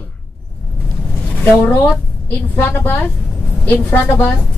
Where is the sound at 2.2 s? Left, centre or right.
Left.